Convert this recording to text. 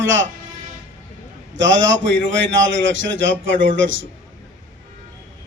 దాదాపు 24 లక్షల job card holders.